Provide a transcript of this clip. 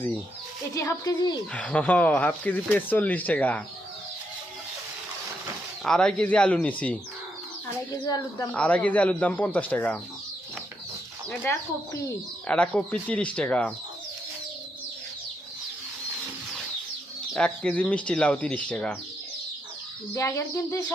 এটি half KG? Half KG পেঁয়াজ 40 টাকা। 2.5 কেজি আলু নিছি। 2.5 কেজি আলুর দাম? 2.5 কেজি আলুর দাম 50 টাকা। এটা কপি? এটা কপি 30 টাকা। 1 কেজি মিষ্টি লাউ 30 টাকা। ব্যাগের কিন্তু।